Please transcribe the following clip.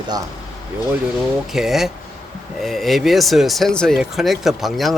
요걸 요렇게 ABS 센서의 커넥터 방향을.